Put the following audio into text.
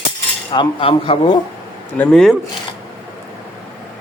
আম আম খাবো না মিম?